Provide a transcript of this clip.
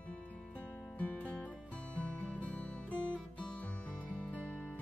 (no speech)